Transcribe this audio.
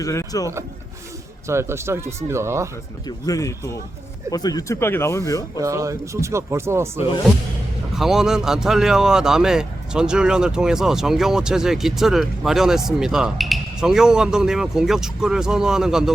전에 했죠. 자, 일단 시작이 좋습니다. 그렇습니다. 이렇게 우연히 또 벌써 유튜브 각이 나오는데요? 야, 이거 쇼츠가 벌써 나왔어요. 강원은 안탈리아와 남해 전지훈련을 통해서 정경호 체제의 기틀을 마련했습니다. 정경호 감독님은 공격 축구를 선호하는 감독.